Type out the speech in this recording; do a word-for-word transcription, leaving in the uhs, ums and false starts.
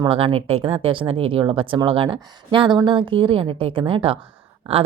മുളകാണ് ഇട്ടേക്കുന്നത്. അത്യാവശ്യം നല്ല എരിവുള്ള പച്ചമുളകാണ്. ഞാൻ അതുകൊണ്ട് കീറിയാണ് ഇട്ടേക്കുന്നത് കേട്ടോ. അത്.